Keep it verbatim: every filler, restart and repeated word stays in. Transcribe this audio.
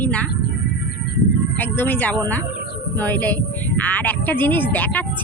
না, একদমই যাব না, নইলে। আর একটা জিনিস দেখাচ্ছি।